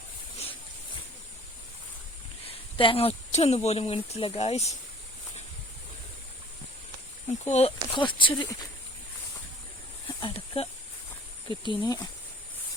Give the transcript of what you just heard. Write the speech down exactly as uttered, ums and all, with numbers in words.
തേങ്ങ ഒറ്റ പോലും വീണിട്ടില്ല ഗായ്സ്. നമുക്ക് കുറച്ചൊരു അടക്ക കിട്ടീന്.